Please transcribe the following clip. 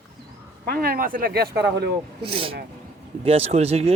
পাঙাশ মাছ এলা গ্যাস করা হলেও খুললিবে না। গ্যাস করেছে কি?